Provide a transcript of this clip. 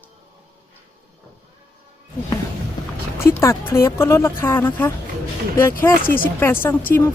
ที่ตักเครปก็ลดราคานะคะ เหลือแค่ 48 ซังทิม